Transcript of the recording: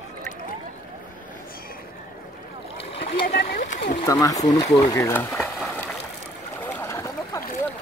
Tá mais fundo um pouco aqui já. Porra, meu cabelo.